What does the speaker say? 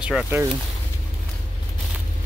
Right there.